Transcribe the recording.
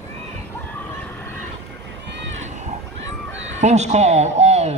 First call, all.